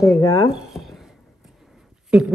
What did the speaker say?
Pegar.